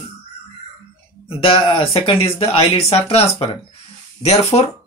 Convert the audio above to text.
The second is the eyelids are transparent. Therefore,